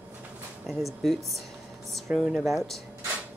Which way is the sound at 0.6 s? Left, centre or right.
Centre.